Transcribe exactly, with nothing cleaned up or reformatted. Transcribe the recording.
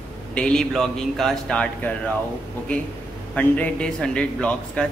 Daily blogging का start कर रहा हूँ। Okay, hundred days hundred blogs का।